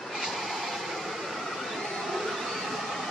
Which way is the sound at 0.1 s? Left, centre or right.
Centre.